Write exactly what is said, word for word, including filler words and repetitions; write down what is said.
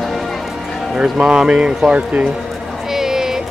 There's Mommy and Clarky. Hey.